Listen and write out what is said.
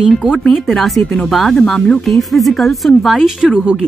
Court में 83 दिनों बाद मामलों की फिजिकल सुनवाई शुरू होगी।